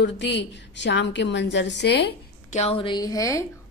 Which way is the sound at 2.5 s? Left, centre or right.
Left.